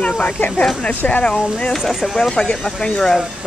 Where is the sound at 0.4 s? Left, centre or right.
Left.